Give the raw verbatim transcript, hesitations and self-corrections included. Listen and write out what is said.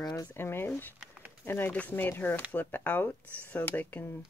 Rose image, and I just made her a flip out so they can